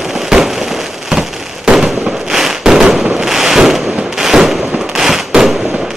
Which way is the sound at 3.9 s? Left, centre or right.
Centre.